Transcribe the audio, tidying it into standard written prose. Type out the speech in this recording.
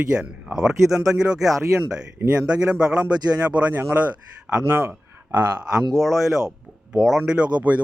അവർക്ക് ഇതെന്തെങ്കിലുമൊക്കെ അറിയണ്ടേ? ഇനി എന്തെങ്കിലും ബഹളം വെച്ച് കഴിഞ്ഞാൽ പുറം ഞങ്ങൾ അങ്ങ് അങ്കോളയിലോ പോളണ്ടിലോ ഒക്കെ പോയി ഇത്.